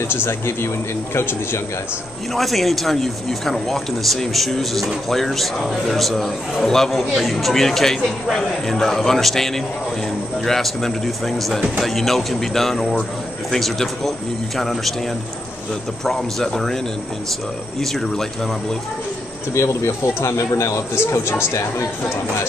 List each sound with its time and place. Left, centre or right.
0.1 s speech: left
2.3 s speech: centre
16.0 s a man's voice: centre
17.7 s speech: centre
19.5 s speech: left
20.9 s speech: left